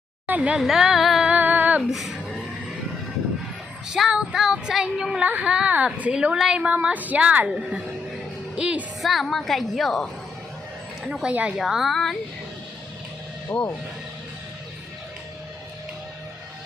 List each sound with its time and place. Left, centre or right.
0.3 s speech: centre
0.6 s speech: centre
1.3 s female singing: right
1.9 s a woman's voice: centre
3.8 s child singing: centre
4.1 s female singing: centre
5.2 s a woman's voice: right
5.5 s female singing: centre
6.8 s a woman's voice: right
9.0 s a woman's voice: centre
11.1 s female singing: centre
11.5 s a woman's voice: centre
13.5 s speech: left